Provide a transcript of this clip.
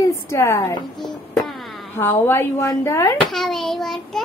Star. How I wonder. How I wonder.